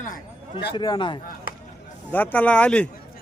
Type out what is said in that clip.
तिसऱ्या नाही. दाताला आली.